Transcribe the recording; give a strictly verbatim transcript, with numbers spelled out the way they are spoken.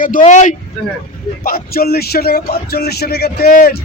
দুই, পাঁচচল্লিশশো টাকা, পাঁচচল্লিশশো টাকা তিন।